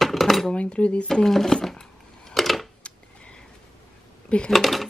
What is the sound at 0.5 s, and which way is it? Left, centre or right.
Speech, left.